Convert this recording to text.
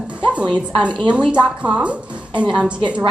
Definitely. It's amli.com, and to get